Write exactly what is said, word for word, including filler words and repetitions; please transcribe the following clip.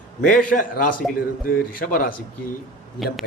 மேஷ ராசியிலிருந்து ரிஷப ராசிக்கு இடம்.